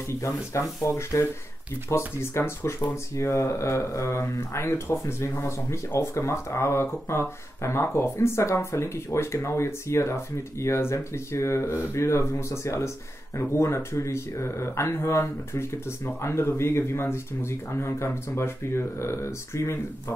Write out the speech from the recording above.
Die Gone is Gone vorgestellt. Die Post, die ist ganz frisch bei uns hier eingetroffen, deswegen haben wir es noch nicht aufgemacht. Aber guckt mal bei Marco auf Instagram, verlinke ich euch genau jetzt hier. Da findet ihr sämtliche Bilder, wie wir uns das hier alles in Ruhe natürlich anhören. Natürlich gibt es noch andere Wege, wie man sich die Musik anhören kann, wie zum Beispiel Streaming.